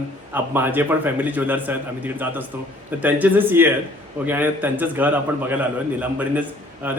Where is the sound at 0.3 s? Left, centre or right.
Centre.